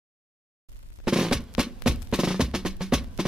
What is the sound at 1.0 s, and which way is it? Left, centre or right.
Percussion, centre.